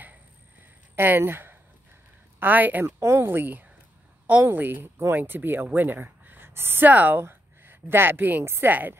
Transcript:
And I am only going to be a winner. So, that being said,